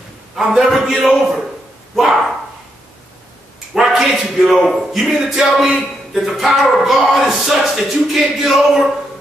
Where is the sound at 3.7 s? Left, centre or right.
Centre.